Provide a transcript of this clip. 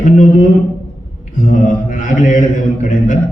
ಅನ್ನೋದು ನಾನು ಆಗಲೇ ಹೇಳಿದೆ ಒಂದು ಕಡೆಯಿಂದ.